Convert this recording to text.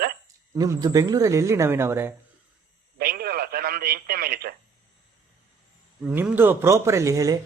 ನಿಮ್ಮದು ಬೆಂಗಳೂರಲ್ಲಿ ಎಲ್ಲಿ ನವೀನ್ ಅವರೇ? ಬೆಂಗಳೂರಲ್ಲ ಸರ್, ನಮ್ದು 8ನೇ ಮೈಲಿ ಸರ್. ನಿಮ್ಮದು ಪ್ರಾಪರ್ ಎಲ್ಲಿ ಹೇಳಿ?